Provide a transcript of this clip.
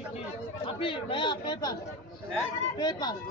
আপনি ভাইয়া paper. Paper.